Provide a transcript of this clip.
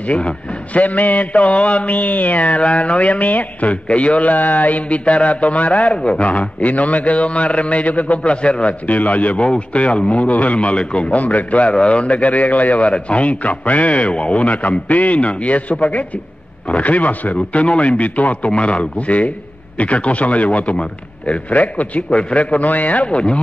Sí. Ajá. Se me antojó a mí, a la novia mía, que yo la invitara a tomar algo. Ajá. Y no me quedó más remedio que complacerla, chico. Y la llevó usted al muro del malecón. Hombre, claro, ¿a dónde quería que la llevara, chico? A un café o a una cantina. ¿Y eso para qué, chico? ¿Para qué iba a ser? ¿Usted no la invitó a tomar algo? Sí. ¿Y qué cosa la llevó a tomar? El fresco, chico, el fresco no es algo, chico.